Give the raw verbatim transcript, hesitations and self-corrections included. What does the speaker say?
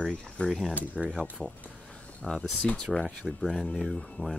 Very, very handy, very helpful. Uh, the seats were actually brand new when